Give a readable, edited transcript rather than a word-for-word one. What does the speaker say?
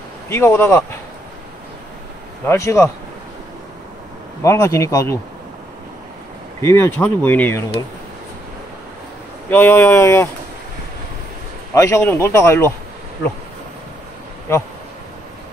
비가 오다가 날씨가 맑아지니까 아주 뱀이 아주 자주 보이네요, 여러분. 야야야야야, 아이씨하고 좀 놀다가 일로 와, 일로 와. 야.